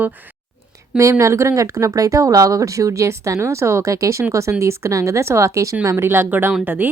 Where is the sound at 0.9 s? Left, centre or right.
Right.